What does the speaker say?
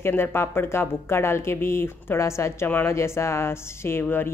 के अंदर पापड़ का भुक्का डाल के भी थोड़ा सा चवाना जैसा सेव और।